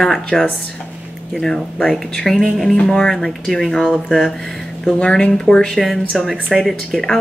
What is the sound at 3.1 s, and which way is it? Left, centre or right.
Speech, centre.